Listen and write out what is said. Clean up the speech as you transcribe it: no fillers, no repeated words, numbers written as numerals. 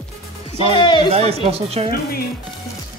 Sorry, is that a special chair? Too mean.